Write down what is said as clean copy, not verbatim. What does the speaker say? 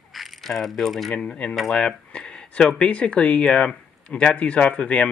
building in the lab. So basically, got these off of Amazon.